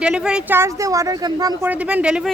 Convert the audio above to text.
Delivery charge দিয়ে order confirm করে দিবেন। ডেলিভারি।